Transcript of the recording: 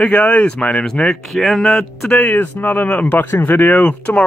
Hey guys, my name is Nick, and today is not an unboxing video. Tomorrow.